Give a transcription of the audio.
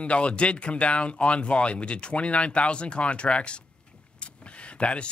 Dollar did come down on volume. We did 29,000 contracts. That is